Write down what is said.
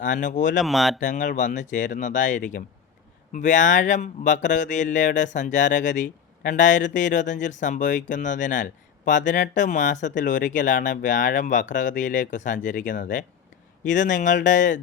അനുകൂല മാറ്റങ്ങൾ വന്നു ചേരുന്നതായിരിക്കും. വ്യാഴം വക്രഗതിയിലൂടെ സഞ്ചാരഗതി 2025-ൽ സംഭവിക്കുന്നതിനാൽ 18 മാസത്തിലൊരിക്കലാണ് വ്യാഴം വക്രഗതിയിലേക്ക് സഞ്ചരിക്കുന്നത്. ഇത് നിങ്ങളുടെ